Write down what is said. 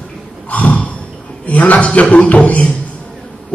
Ìyẹn láti jẹ́ pé ó ń tọ̀ yẹn.